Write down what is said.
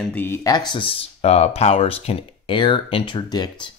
And the Axis powers can air interdict